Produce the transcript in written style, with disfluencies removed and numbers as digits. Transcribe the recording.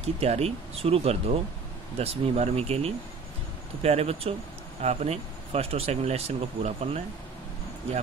की तैयारी शुरू कर दो 10वीं 12वीं के लिए। तो प्यारे बच्चों, आपने फर्स्ट और सेकंड लेसन को पूरा पढ़ना है। या।